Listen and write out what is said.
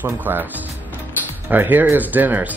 Swim class. All right, here is dinner.